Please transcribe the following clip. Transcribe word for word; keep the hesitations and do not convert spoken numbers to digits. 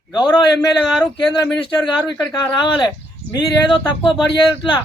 గౌరవ ఎమ్మెల్యే గారు, కేంద్ర మినిస్టర్ గారు ఇక్కడికి రావాలి. మీరేదో తక్కువ బడ్జెట్ల.